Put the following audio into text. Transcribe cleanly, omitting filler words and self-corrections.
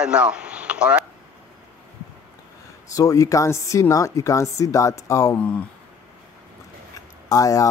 Now, all right. So you can see now, you can see that I